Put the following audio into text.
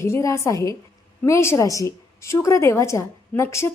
पहिली रास आहे मेष राशी. शुक्रदेवाच्या नक्षत्र.